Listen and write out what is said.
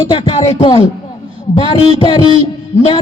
কারে কয়? বাড়ি গাড়ি।